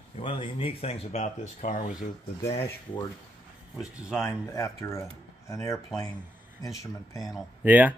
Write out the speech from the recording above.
One of the unique things about this car was that the dashboard was designed after an airplane instrument panel. Yeah.